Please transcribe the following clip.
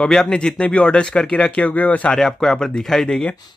तो अभी आपने जितने भी ऑर्डर्स करके रखे होंगे वो सारे आपको यहाँ पर दिखाई देंगे।